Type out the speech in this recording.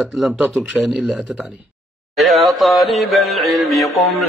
لم تترك شيئا إلا أتت عليه. يا طالب العلم قم.